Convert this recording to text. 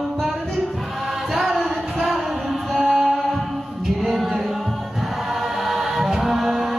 Yeah.